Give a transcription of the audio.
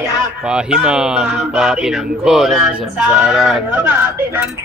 పాహి మాం పాపినం ఘోరం సంసారాన్ని.